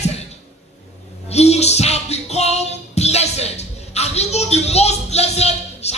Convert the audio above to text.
You shall become blessed, and even the most blessed shall.